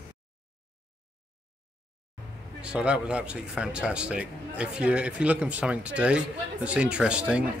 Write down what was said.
So that was absolutely fantastic. If you're looking for something to do that's interesting